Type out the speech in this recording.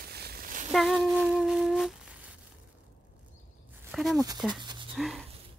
짠! 갈아 먹자.